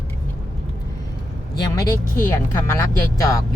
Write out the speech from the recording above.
ยังไม่ได้เขียนค่ะมารับยายจอก